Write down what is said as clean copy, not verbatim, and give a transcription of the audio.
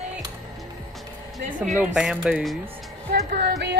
Some little bamboos. Proverbial.